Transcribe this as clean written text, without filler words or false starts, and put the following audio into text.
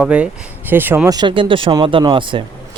হবে, সেই সমস্যার কিন্তু সমাধানও আছে।